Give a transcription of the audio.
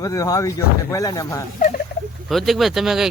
બધું આવી ગયો પહેલા ને એમાં. ભૌતિકભાઈ, તમે કઈ.